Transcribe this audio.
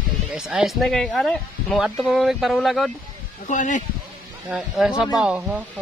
Guys, ayos na kay ano, mo adto pa mo parola god. Ako ani. Sabaw, ha?